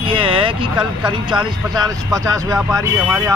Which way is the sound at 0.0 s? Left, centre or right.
Centre.